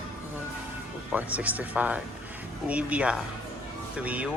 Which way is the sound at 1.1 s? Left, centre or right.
Centre.